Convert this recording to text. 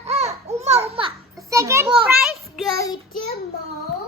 Umma, Umma. Second prize go to Mo.